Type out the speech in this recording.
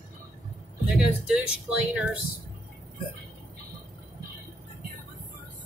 There goes douche cleaners.